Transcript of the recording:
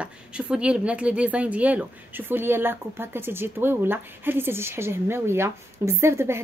شوفوا لي البنات le design ديالو، شوفوا لي la coupe هكا تجي طويوله، هذه تجي شي حاجة هماويه بزاف دابا.